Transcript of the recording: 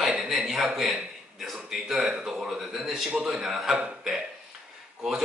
でね、200円ですっていただいたところで全然仕事にならなくって、工場。